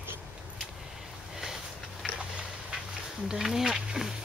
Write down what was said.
I'm down here.